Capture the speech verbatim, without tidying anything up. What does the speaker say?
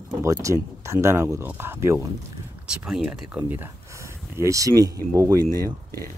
멋진 단단하고도 가벼운 지팡이가 될 겁니다. 열심히 모으고 있네요. 예.